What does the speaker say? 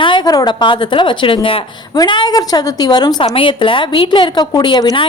விநாயகரோட பாதத்துல வச்சிடுங்க. விநாயகர் சதுர்த்தி வரும் சமயத்துல வீட்டில் இருக்கக்கூடிய விநாயகர்